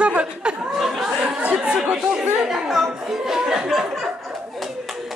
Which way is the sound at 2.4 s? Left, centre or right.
Centre.